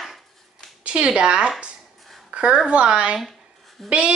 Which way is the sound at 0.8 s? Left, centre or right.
Centre.